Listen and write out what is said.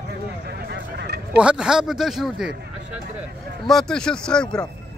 وهاد الحامض شنو داير؟ 10 دراهم. مطيشه الصغيرة.